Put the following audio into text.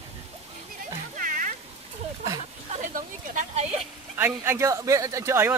Tao thấy giống như kiểu đang ấy. Anh chưa biết, anh chưa ấy.